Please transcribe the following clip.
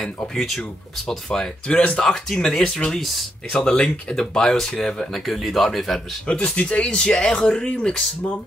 Op YouTube, op Spotify. 2018, mijn eerste release. Ik zal de link in de bio schrijven en dan kunnen jullie daarmee verder. Het is niet eens je eigen remix, man.